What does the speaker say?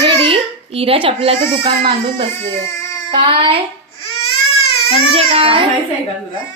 Already इरा चपलाचं दुकान मांडून बसली आहे. काय म्हणजे काय? का तुला?